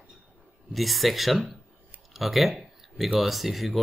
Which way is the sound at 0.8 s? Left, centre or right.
Centre.